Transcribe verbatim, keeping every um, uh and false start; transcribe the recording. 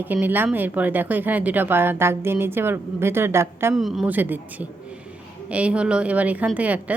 এঁকে নিলাম। এরপরে দেখো এখানে দুটো দাগ দিয়ে নিচ্ছি, এবার ভেতরের দাগটা মুছে দিচ্ছি। এই হলো। এবার এখান থেকে একটা।